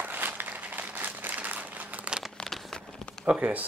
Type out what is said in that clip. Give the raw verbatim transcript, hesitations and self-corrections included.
Okay,